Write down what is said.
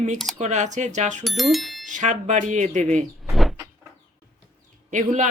Mix করা আছে, যা শুধু স্বাদ বাড়িয়ে দেবে। এগুলো।